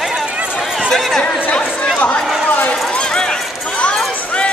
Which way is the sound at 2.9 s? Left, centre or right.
Centre.